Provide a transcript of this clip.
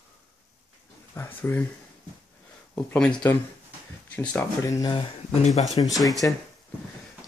Bathroom. All the plumbing's done. Just going to start putting the new bathroom suite in.